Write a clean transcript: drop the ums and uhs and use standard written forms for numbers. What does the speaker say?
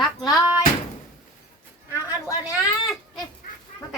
ลักลอย เอาลูกเอาเนี่ย มันก็